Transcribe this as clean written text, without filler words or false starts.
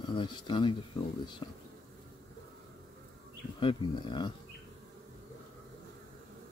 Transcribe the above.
Are they starting to fill this up? I'm hoping they are.